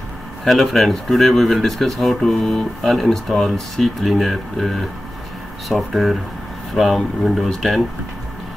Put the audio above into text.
Hello friends, today we will discuss how to uninstall CCleaner software from Windows 10.